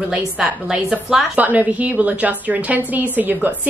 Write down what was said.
Release that laser flash. Button over here will adjust your intensity, so you've got